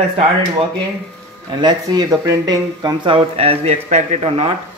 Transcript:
I started working, and let's see if the printing comes out as we expect it or not.